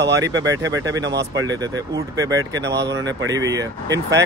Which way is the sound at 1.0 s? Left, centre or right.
Right.